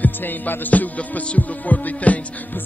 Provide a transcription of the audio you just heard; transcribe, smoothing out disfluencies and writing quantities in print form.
Contained by the suit of pursuit of worldly things.